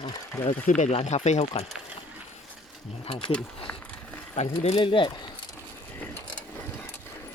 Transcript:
เดี๋ยวเราจะขึ้นไปร้านคาเฟ่เขาก่อน ทางขึ้น ปั่นขึ้นได้เรื่อยๆ